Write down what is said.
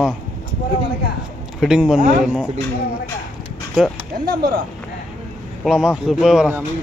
Fitting பண்ணிடணும். Fitting. போகலாமா? சரி, போய் வரேன்.